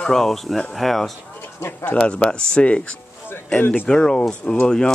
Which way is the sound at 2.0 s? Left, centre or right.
Centre.